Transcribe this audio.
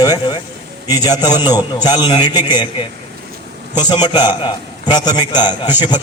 ಈ ಜಾಥಾವನ್ನು ಚಾಲನೆ ನೀಡಲಿಕ್ಕೆ ಹೊಸಮಠ ಪ್ರಾಥಮಿಕ ಕೃಷಿ.